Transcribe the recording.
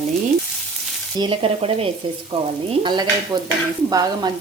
జీలకర్ర కూడా వేసేసుకోవాలి. నల్లగా అయిపోద్ది అనేసి బాగా.